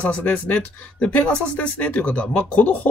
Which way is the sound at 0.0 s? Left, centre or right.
Left.